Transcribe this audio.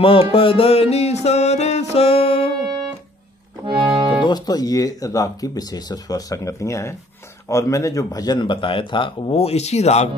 म प ध नि सा रे सा। तो दोस्तों ये राग की विशेष स्वर संगतियां हैं और मैंने जो भजन बताया था वो इसी राग।